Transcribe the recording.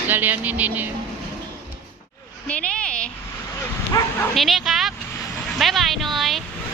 แล้วเร็ว เนเน่ เนเน่ เนเน่ครับ บ๊ายบายหน่อย